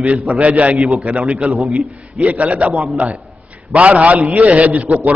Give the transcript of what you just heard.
मेज़ पर रह जाएंगी, वो कैनोनिकल होंगी, ये एक अलग मामला है। बहरहाल ये है जिसको।